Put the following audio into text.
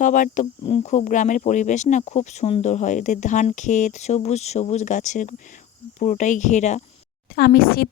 সবার তো খুব গ্রামের পরিবেশ না খুব সুন্দর হয়, ওদের ধান ক্ষেত, সবুজ সবুজ গাছের পুরোটাই ঘেরা। আমি শীত।